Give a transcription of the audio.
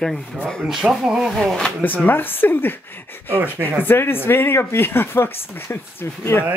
Ja, und Schöfferhofer und so. Was machst denn du? Oh, ich bin ganz Du solltest weniger Bierboxen konsumieren.